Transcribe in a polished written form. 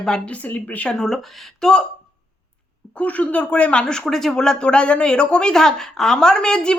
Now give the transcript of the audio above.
Birthday celebration হলো। তো খুব সুন্দর করে মানুষ করেছে বলা, তোরা যেন এরকমই থাক। আমার মেয়ের জীবন।